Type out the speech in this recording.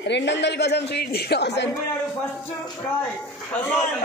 200 కోసం sweet. First కాయ్.